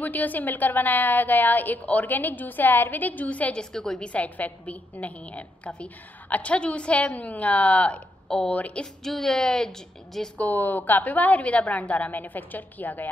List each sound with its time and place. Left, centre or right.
0.0 s a woman's voice: left
3.7 s a woman's voice: centre
4.1 s a woman's voice: left
8.3 s a woman's voice: centre
8.5 s a woman's voice: left
9.0 s a woman's voice: centre
10.3 s a woman's voice: left